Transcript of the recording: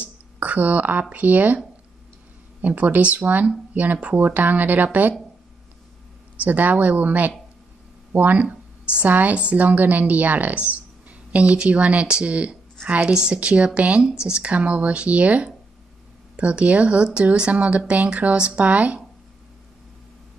Curl up here. And for this one, you're going to pull down a little bit. So that way we'll make one side longer than the others. And if you wanted to hide this secure band, just come over here, poke your hook through some of the band close by.